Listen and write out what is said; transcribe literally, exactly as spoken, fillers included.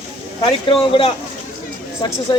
కార్యక్రమం కూడా సక్సెస్.